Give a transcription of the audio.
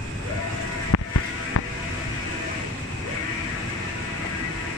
(no speech)